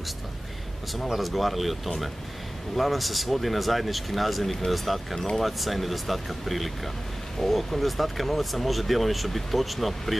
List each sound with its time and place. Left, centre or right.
1.1 s speech: centre